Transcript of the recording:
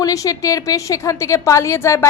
পুলিশের টের পেয়ে সেখান থেকে পালিয়ে যায়।